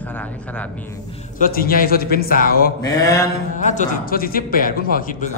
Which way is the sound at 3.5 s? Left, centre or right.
Left.